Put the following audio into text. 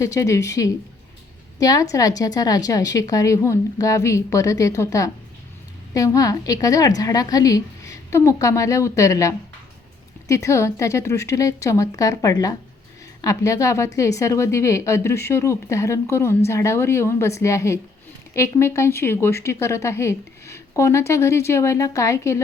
च्या दिवशी त्याच राज्याचा राजा शिकारीहून गावी परत येत होता. तेव्हा एका झाडाखाली तो मुक्कामाला उतरला. तिथं त्याच्या दृष्टीला एक चमत्कार पडला. आपल्या गावातले सर्व दिवे अदृश्य रूप धारण करून झाडावर येऊन बसले आहेत. एकमेकांशी गोष्टी करत आहेत. कोणाच्या घरी जेवायला काय केलं.